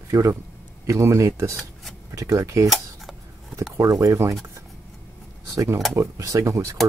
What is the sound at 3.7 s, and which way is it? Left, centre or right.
Speech, right.